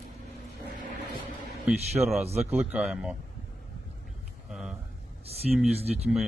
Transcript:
Ми ще раз закликаємо сім'ї з дітьми.